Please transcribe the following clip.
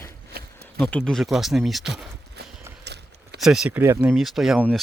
Ну, тут дуже класне місто. Це секретне місто, я вам не